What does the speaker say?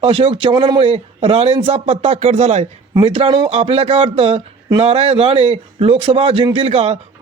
अशोक चव्हाणांमुळे राणेंचा पत्ता कट झालाय. मित्रांनो, आपल्याला काय वाटतं, नारायण राणे लोकसभा जिंकतील का?